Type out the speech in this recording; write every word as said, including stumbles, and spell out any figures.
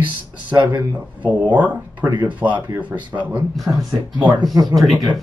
Ace seven four. Pretty good flop here for Svetlin. I would say more pretty good.